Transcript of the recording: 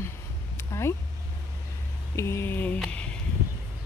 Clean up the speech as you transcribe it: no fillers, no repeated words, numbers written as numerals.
Ahí. Y